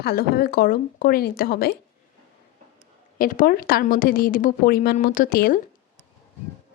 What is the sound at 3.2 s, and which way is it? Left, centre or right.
A woman's voice, left.